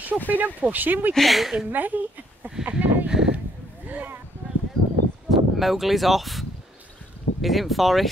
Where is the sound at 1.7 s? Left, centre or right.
Right.